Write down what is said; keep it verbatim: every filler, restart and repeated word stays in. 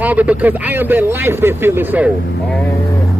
Longer because I am that life that filleth soul. Oh.